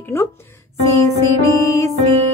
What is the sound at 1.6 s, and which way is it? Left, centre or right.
Music, left.